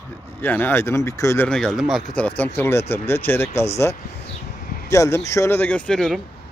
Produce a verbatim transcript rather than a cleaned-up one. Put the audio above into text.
Yani Aydın'ın bir köylerine geldim. Arka taraftan tırlıya tırlıya çeyrek gazla geldim. Şöyle de gösteriyorum.